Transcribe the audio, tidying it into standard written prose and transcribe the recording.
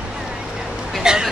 We love it.